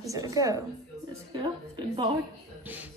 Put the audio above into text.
Is it a girl? It's a girl. It's been born.